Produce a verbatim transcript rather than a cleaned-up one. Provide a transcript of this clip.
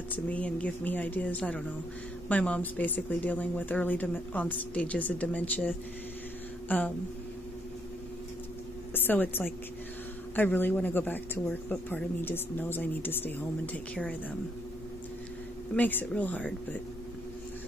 To me and give me ideas. I don't know. My mom's basically dealing with early dem- on stages of dementia. Um, so it's like I really want to go back to work, but part of me just knows I need to stay home and take care of them. It makes it real hard, but.